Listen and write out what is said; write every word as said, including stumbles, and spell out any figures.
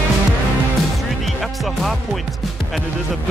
Through the Absa High Point, and it is a